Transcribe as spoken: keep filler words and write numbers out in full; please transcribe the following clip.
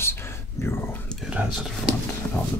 Mural it has at the front on the.